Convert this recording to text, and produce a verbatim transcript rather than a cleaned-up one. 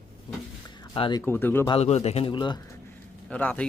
আর এই কবুতরগুলো ভালো করে দেখেন, এগুলো রাত হয়ে।